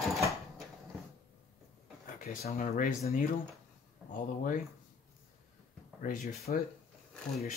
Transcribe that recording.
Okay, so I'm going to raise the needle all the way. Raise your foot, pull your